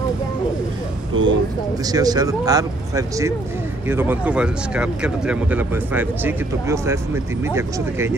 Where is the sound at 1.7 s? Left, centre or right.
Centre.